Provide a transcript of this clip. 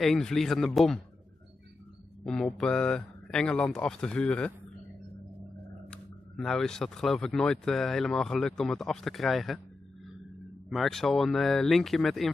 Eén vliegende bom om op Engeland af te vuren. Nou is dat geloof ik nooit helemaal gelukt om het af te krijgen. Maar ik zal een linkje met